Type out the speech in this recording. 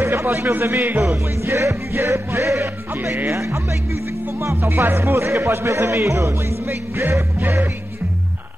Para os meus amigos. Yeah. Só faço música para os meus amigos.